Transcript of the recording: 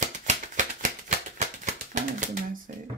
What is the message?